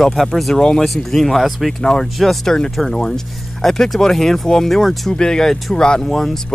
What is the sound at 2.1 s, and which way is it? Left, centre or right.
Speech, centre.